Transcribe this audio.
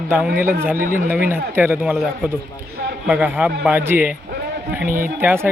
दावणीला झालेली नवीन हत्यारं तुम्हाला दाखवतो. बघा, हा बाजी आहे आणि त्या साईड.